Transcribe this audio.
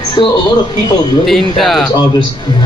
Still, a lot of people living তিনটা। Families are just.